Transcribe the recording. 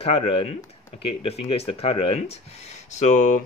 current. Okay, the finger is the current. So